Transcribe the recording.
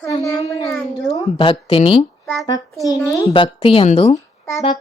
సహనమునందు భక్తిని, భక్తిని, భక్తియందు.